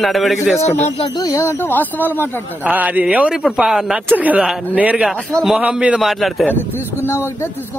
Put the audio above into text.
నడవడిక చేసుకుంటారు. మాట్లాడు ఏమంటే వాస్తవాలు మాట్లాడతాడు. అది ఎవరు ఇప్పుడు నచ్చరు కదా నేరుగా మొహం మీద మాట్లాడితే. తీసుకున్నా ఒకటే, తీసుకో.